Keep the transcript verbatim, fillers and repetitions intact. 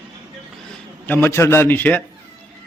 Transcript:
આ મચ્છરદાની છે.